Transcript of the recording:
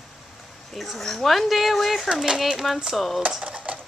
He's 1 day away from being 8 months old.